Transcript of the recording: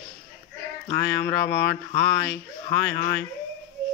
I am robot. Hi hi hi.